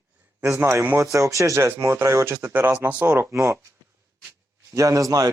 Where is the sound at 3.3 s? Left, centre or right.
Right.